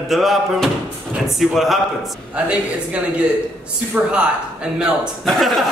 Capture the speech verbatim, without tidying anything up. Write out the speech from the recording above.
The wrapper and see what happens. I think it's gonna get super hot and melt.